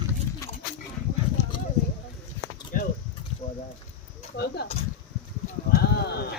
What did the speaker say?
क्या?